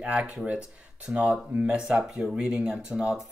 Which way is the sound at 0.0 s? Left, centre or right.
Centre.